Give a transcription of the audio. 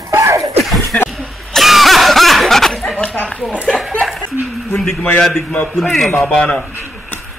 Kundigma ya digma kundigma babana.